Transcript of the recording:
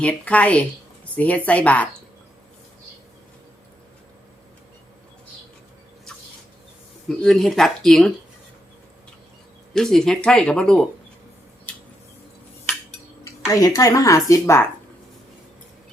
เห็ดไข่สิเฮ็ดใส่บาตร มื้ออื่นเฮ็ดผัดขิง หรือสิเฮ็ดไข่ก็บ่รู้ ได้เห็ดไข่มา50 บาท